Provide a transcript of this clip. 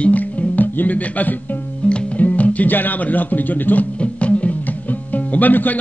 Yimɓe ɓe ɓafi. Tijjaani Amadou no hakkunde jonde to. O ɓami koyngal.